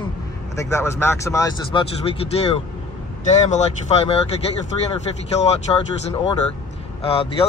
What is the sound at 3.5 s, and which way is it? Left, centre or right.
Speech, centre.